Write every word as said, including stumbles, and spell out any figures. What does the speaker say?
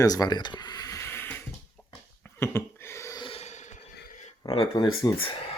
Jest wariat. Ale to nie jest nic.